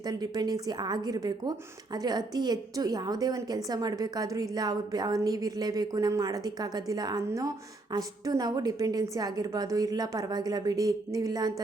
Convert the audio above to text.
Dependency ಆಗಿರಬೇಕು. ಆದರೆ ಅತಿ ಹೆಚ್ಚು ಯಾವುದೇ ಒಂದು ಕೆಲಸ ಮಾಡಬೇಕಾದ್ರೂ ಇಲ್ಲ ಅವ್ರು ನೀವು ಇರಲೇಬೇಕು, ನಂಗೆ ಮಾಡೋದಕ್ಕಾಗೋದಿಲ್ಲ ಅನ್ನೋ ಅಷ್ಟು ನಾವು ಡಿಪೆಂಡೆನ್ಸಿ ಆಗಿರಬಾರ್ದು. ಇಲ್ಲ ಪರವಾಗಿಲ್ಲ ಬಿಡಿ, ನೀವಿಲ್ಲ ಅಂತ.